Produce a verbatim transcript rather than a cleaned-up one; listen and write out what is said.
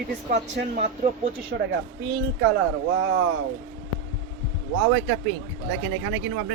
Piece পাচ্ছেন মাত্র পঁচিশশো টাকা। Pink colour, wow wow একটা পিঙ্ক। দেখেন, এখানে কিন্তু আপনার।